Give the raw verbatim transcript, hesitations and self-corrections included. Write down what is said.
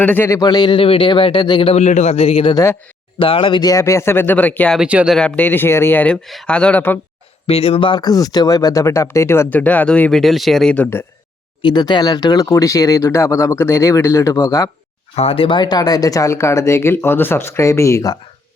Friends, ഇപ്പോൾ ഈ ഒരു വീഡിയോയുമായിട്ട് നിങ്ങളുടെ മുന്നിലോട്ട് വന്നിരിക്കുന്നത് നാളെ വിദ്യാഭ്യാസം എന്ന് പ്രഖ്യാപിച്ചു എന്നൊരു അപ്ഡേറ്റ് ഷെയർ ചെയ്യാനും അതോടൊപ്പം മിനിമം മാർക്ക് സിസ്റ്റവുമായി ബന്ധപ്പെട്ട അപ്ഡേറ്റ് വന്നിട്ടുണ്ട്, അതും ഈ വീഡിയോയിൽ ഷെയർ ചെയ്യുന്നുണ്ട്. ഇന്നത്തെ അലർട്ടുകൾ കൂടി ഷെയർ ചെയ്യുന്നുണ്ട്. അപ്പോൾ നമുക്ക് നേരെ വീഡിയോയിലോട്ട് പോകാം. ആദ്യമായിട്ടാണ് എന്റെ ചാനൽ കാണുന്നതെങ്കിൽ ഒന്ന് സബ്സ്ക്രൈബ് ചെയ്യുക.